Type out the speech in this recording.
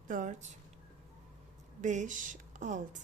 4, 5, 6.